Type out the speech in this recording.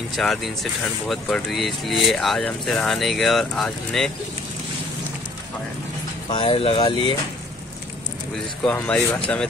3-4 दिन से ठंड बहुत पड़ रही है, इसलिए आज हमसे रहा नहीं गया और आज हमने फायर लगा लिए, जिसको हमारी भाषा में।